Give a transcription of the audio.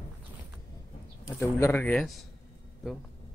Ada ular guys. Tuh.